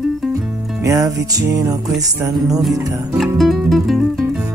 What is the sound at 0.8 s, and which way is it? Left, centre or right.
Music, right.